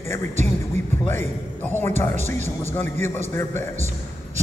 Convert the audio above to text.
Every team that we played the whole entire season was going to give us their best.